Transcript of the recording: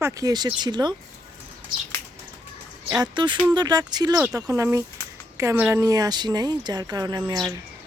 পাখি এসেছিল, এত সুন্দর ডাকছিল, তখন আমি ক্যামেরা নিয়ে আসি নাই, যার কারণে আমি আর।